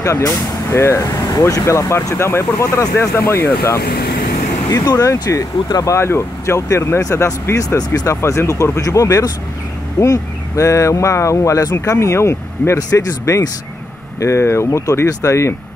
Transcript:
Caminhão hoje pela parte da manhã, por volta das 10 da manhã, tá? E durante o trabalho de alternância das pistas que está fazendo o Corpo de Bombeiros, um caminhão Mercedes-Benz, o motorista aí